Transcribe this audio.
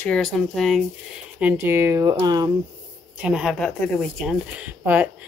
Or something and do kind of have that through the weekend. But